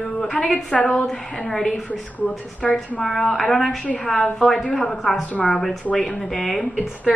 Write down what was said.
Kind of get settled and ready for school to start tomorrow. I don't actually have, oh, I do have a class tomorrow, but it's late in the day. It's